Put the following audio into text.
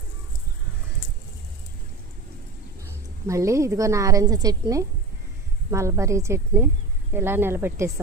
మళ్ళీ ఇదిగో నారింజ చట్నీ, మల్బరీ చట్నీ ఇలా నిలబెట్టేసాం.